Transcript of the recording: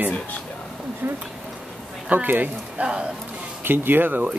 In. Okay. Can you have a?